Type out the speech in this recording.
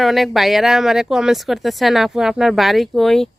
অনেক ভাইয়ারা আমারে কমেন্টস করতেছেন, আপু আপনার বাড়ি কই?